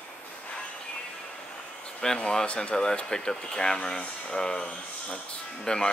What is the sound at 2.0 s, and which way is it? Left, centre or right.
Speech, centre.